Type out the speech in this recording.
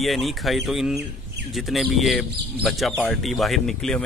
है, नहीं खाई, तो इन जितने भी ये बच्चा पार्टी बाहर निकले हुए।